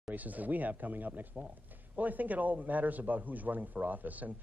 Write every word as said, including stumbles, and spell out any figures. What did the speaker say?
Races that we have coming up next fall. Well, I think it all matters about who's running for office. And